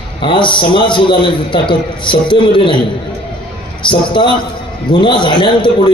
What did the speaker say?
आज समाज सुधारण्याची ताकद सत्तेमध्ये नाही. सत्ता गुन्हा झाल्यानंतर पुढे.